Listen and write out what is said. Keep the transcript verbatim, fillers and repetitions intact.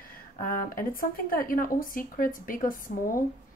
Um, and it's something that, you know, all secrets, big or small,